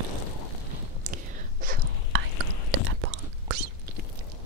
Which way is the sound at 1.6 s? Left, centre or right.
Right.